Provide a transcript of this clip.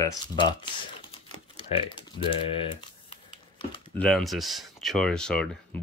But hey, the Lance's Charizard.